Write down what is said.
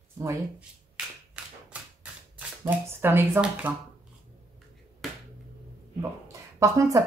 Vous voyez? Bon, c'est un exemple, hein. Bon. Par contre, ça